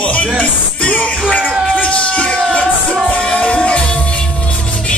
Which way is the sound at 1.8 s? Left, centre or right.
Left.